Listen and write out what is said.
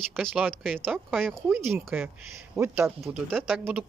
Сладкая, такая худенькая. Вот так буду, да, так буду.